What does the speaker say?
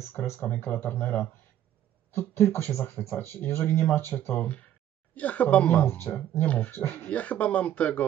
Kreska Michaela Turnera, to tylko się zachwycać. Jeżeli nie macie, to Ja chyba nie mam. Mówcie, nie mówcie. Ja chyba mam tego.